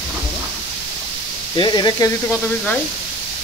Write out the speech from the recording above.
এটা কেজিতে কত পিস ভাই?